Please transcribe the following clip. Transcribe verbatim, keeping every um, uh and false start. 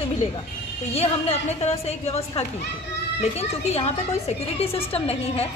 मिलेगा। तो ये हमने अपने तरह से एक व्यवस्था की थी, लेकिन चूंकि यहाँ पे कोई सिक्योरिटी सिस्टम नहीं है।